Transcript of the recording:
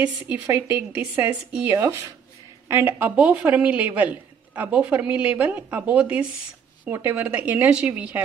If I take this as EF and above Fermi level, above this whatever the energy we have.